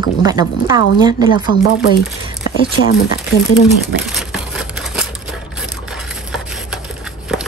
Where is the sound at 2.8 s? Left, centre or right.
Left.